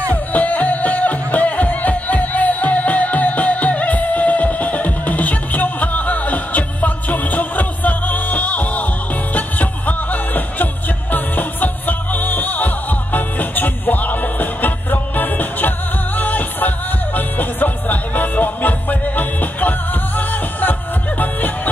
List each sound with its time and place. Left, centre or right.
0.1 s music: left